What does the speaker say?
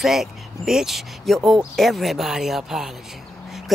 Fact, bitch, you owe everybody an apology.